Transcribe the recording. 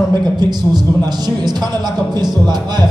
Megapixels, 'cause when I shoot, it's kinda like a pistol, like life.